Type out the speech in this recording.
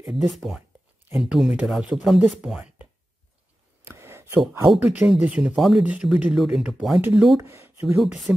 At this point, and 2 meter also from this point. So how to change this uniformly distributed load into pointed load? So we have to